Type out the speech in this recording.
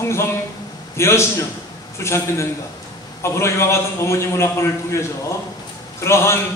형성되었으면 좋지 않겠는가. 앞으로 이와 같은 어머니 문학관을 통해서 그러한